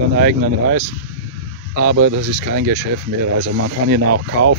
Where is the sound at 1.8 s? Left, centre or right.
Right.